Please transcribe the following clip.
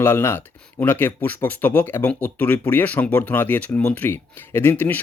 লাল নাথ। ওনাকে পুষ্পস্তবক এবং উত্তরীয় পরিয়ে সংবর্ধনা দিয়েছেন মন্ত্রী। এদিন তিনি।